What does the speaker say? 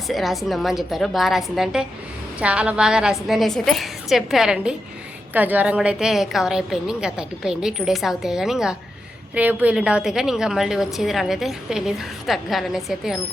రాసిందమ్మా అని చెప్పారు. బాగా రాసిందంటే చాలా బాగా రాసింది అనేసి అయితే చెప్పారండి. ఇంకా జ్వరం కూడా అయితే కవర్ అయిపోయింది, ఇంకా తగ్గిపోయింది. 2 డేస్ అవుతాయి కానీ ఇంకా రేపు ఎల్లుండి అవుతాయి కానీ ఇంకా మళ్ళీ వచ్చేది రాదైతే తెలీదు, తగ్గాలనేసి అయితే.